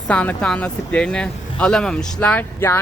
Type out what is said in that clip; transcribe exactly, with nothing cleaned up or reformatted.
Sandıktan nasiplerini alamamışlar. Yani.